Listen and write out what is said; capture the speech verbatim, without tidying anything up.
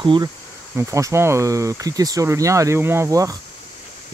Cool. Donc franchement, euh, cliquez sur le lien, allez au moins voir.